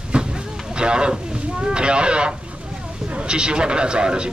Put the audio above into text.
听好，听好哦。这箱我今仔炸的就是。